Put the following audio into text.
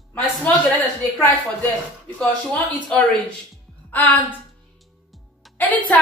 My small girl, she dey cry for there because she wan eat orange. And anytime.